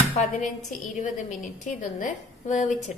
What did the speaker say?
15-20 minute ഇതൊന്ന് വേവിച്ചെടുക്കാം.